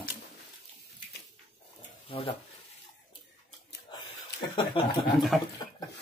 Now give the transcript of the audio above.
Udah.